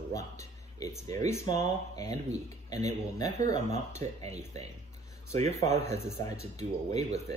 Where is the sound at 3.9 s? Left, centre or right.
Right.